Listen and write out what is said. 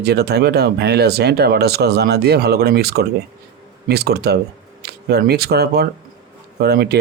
যেটা থাকবে এটা ভ্যানিলা সেন্ট আর বাটারস্কচ দানা দিয়ে ভালো করে মিক্স করতে হবে। এবার মিক্স করার পর এবার আমি।